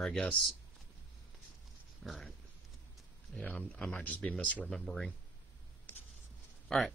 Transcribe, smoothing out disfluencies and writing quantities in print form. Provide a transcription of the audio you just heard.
I guess. All right. Yeah, I might just be misremembering. All right.